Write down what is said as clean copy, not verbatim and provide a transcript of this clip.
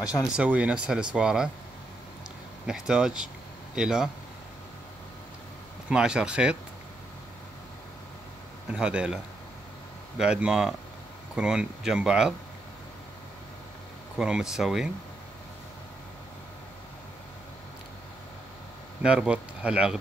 عشان نسوي نفس هالاسوارة نحتاج إلى 12 خيط من هذيلا، بعد ما يكونون جنب بعض يكونوا متساويين. نربط هالعقدة.